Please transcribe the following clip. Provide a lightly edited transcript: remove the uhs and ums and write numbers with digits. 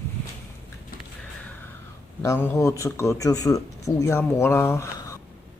然后这个就是负压膜啦。